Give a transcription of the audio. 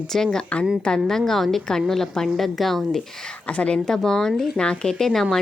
నిజంగా అంత అందంగా ఉంది, కన్నుల పండగగా ఉంది. అసలు ఎంత బాగుంది. నాకైతే నా.